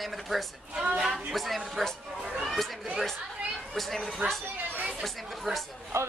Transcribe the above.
Name of the person? What's the name of the person? What's the name of the person? What's the name of the person? What's the name of the person? Oh,